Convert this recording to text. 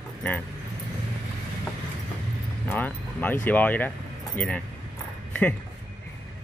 Nè. Đó, mở xì bo vậy đó. Vậy nè.